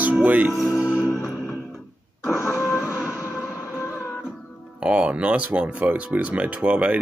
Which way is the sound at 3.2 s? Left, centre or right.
Left.